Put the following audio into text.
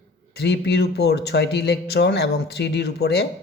3pর উপর 6টি ইলেকট্রন এবং 3ডির উপরে।